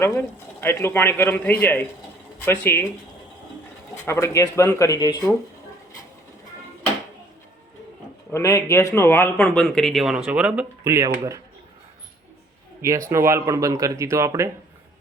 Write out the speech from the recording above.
બરાબર, આટલું પાણી ગરમ થઈ જાય પછી આપણે ગેસ બંધ કરી દઈશું અને ગેસનો વાલ પણ બંધ કરી દેવાનો છે, બરાબર? ભૂલ્યા વગર ગેસનો વાલ પણ બંધ કરી દીધો આપણે.